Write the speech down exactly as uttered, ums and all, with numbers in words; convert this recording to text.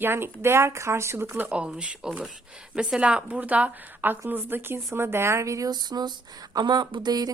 Yani değer karşılıklı olmuş olur. Mesela burada aklınızdaki insana değer veriyorsunuz ama bu değerin